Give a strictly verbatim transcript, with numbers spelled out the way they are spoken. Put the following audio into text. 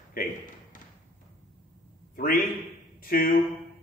Okay. Three, two,